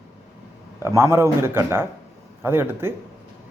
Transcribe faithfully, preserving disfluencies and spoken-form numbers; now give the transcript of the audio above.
மாமரமும் இருக்கண்டா அதை எடுத்து.